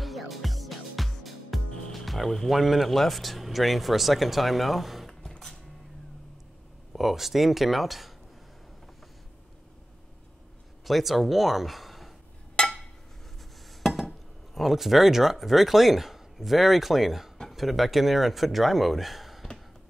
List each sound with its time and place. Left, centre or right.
0.0 s music: centre
2.5 s speech: centre
6.9 s speech: centre
10.9 s speech: centre
12.6 s a sound: left
13.7 s speech: centre